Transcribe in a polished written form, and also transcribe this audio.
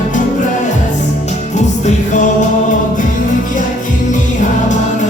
Прес, пустий холодильник, як і мій гаманець.